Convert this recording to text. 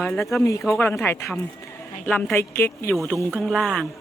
แล้วก็มีเขากำลังถ่ายทำ ลำไทเก๊กอยู่ตรงข้างล่าง